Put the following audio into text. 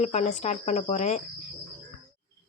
பண்ண ஸ்டார்ட் பண்ண போகிறேன்.